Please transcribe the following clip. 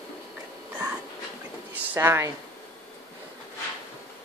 Look at that. Look at the design.